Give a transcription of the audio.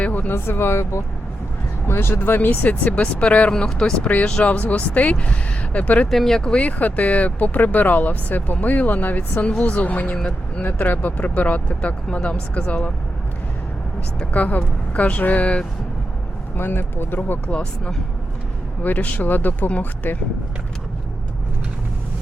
Його називаю, бо майже 2 місяці безперервно хтось приїжджав з гостей. Перед тим, як виїхати, поприбирала все, помила, навіть санвузол мені не треба прибирати, так мадам сказала. Ось така, каже, в мене подруга класна. Вирішила допомогти.